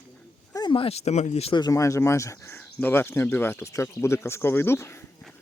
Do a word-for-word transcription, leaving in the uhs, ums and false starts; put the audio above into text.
І бачите, ми дійшли вже майже майже до верхнього бювету. Спочатку буде казковий дуб.